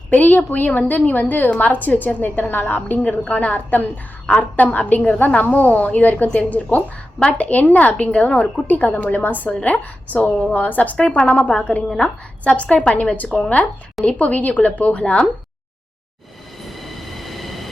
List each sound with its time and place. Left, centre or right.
0.1 s a woman's voice: left
8.6 s a woman's voice: left
16.6 s train: centre